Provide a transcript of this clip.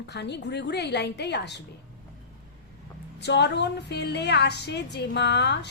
খানি, ঘুরে ঘুরে এই লাইনটাই আসবে। চরণ ফেলে আসে যে মা।